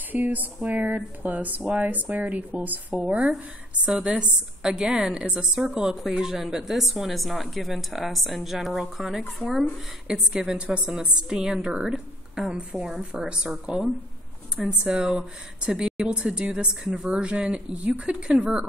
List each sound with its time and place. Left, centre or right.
0.1 s a woman's voice: right